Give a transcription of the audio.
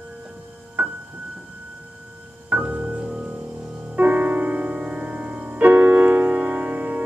(no speech)